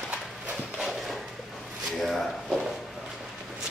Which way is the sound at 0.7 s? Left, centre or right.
Centre.